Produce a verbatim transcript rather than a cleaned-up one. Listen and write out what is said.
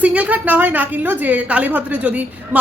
Single খাট না হয় না কিনলো, যে কালীভদ্রে যদি।